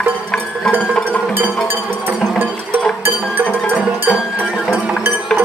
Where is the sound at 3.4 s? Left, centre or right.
Centre.